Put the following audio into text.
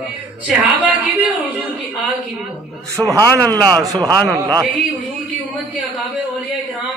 सहाबा की भी और हुजूर की आल की भी मोहब्बत। सुभान अल्लाह, सुभान अल्लाह। यही हुजूर की उम्मत के अकाबिर औलिया किराम।